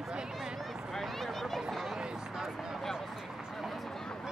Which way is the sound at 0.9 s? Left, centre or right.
Centre.